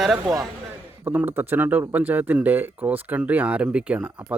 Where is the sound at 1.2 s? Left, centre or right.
Right.